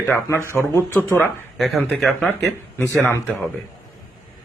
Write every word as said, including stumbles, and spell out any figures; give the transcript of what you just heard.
এটা আপনার সর্বোচ্চ চূড়া, এখান থেকে আপনাকে নিচে নামতে হবে।